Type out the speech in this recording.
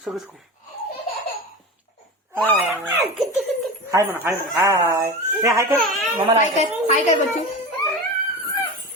हाय हाय म्हणा, हाय म्हणा, हाय. हे हाय कर मम्माला. हाय कर, हाय कर बच्चू.